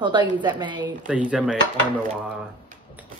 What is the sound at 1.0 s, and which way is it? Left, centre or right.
Speech, centre.